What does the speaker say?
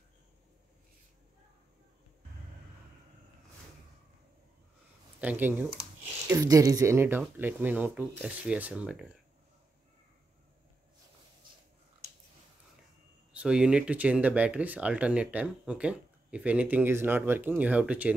Thanking you. If there is any doubt, let me know to SVS Embedded. So you need to change the batteries alternate time. Okay, if anything is not working, you have to change.